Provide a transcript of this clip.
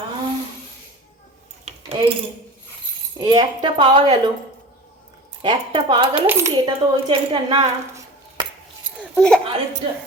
এই যে এই একটা পাওয়া গেল, একটা পাওয়া গেল, কিন্তু এটা তো ওই চাবিটা না, আরেকটা।